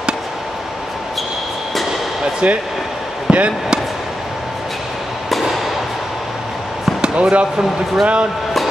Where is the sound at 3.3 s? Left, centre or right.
Centre.